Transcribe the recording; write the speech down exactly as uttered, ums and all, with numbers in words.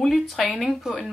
Rolig træning på en.